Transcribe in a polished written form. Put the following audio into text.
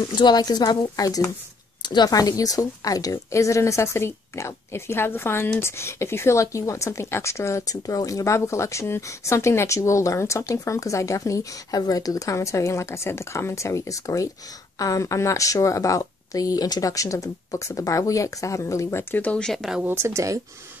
Do I like this Bible? I do. Do I find it useful? I do. Is it a necessity? No. If you have the funds, if you feel like you want something extra to throw in your Bible collection, something that you will learn something from, because I definitely have read through the commentary, and like I said, the commentary is great. I'm not sure about the introductions of the books of the Bible yet, because I haven't really read through those yet, but I will today.